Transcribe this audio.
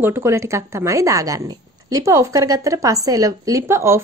ගොටු කොළ ටිකක් තමයි දාගන්නේ. ලිප ඔෆ් කරගත්තට පස්සේ ලිප ඔෆ්.